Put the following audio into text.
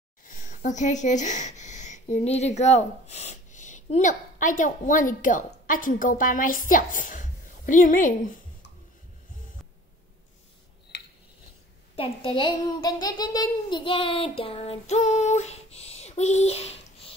Okay, kid, you need to go. No, I don't want to go. I can go by myself. What do you mean? Dun, dun, dun, dun, dun, dun, dun, dun, dun, dun. We.